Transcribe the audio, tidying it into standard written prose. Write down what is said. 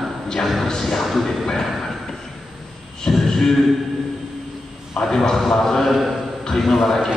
жамгыр сыяктуу дейт пайгамбар. Сөзү, адеп ахлагы, кыймыл.